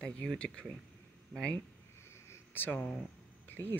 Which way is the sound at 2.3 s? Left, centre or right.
Left.